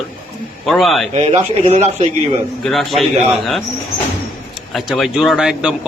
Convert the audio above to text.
বড় ভাই। এটা হলো রাজশাহী গিরিবাজ। রাজশাহী গিরিবাজ, হ্যাঁ। আচ্ছা ভাই, জোড়াটা একদম।